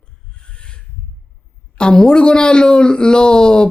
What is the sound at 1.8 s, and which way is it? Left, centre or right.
Speech, left.